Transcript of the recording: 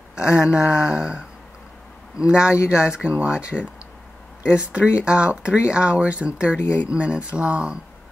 And now you guys can watch it. It's 3 hours and 38 minutes long.